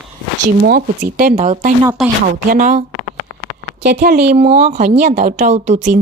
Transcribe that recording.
tsis muab kuv txiv tej ntawd taig noj taig haus thiab na. Ces thiaj li muab qhov nyiaj ntawd rau tus txiv.